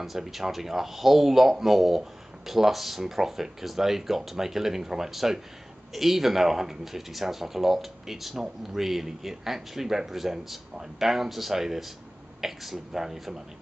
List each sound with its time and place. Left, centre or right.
0.0 s speech: centre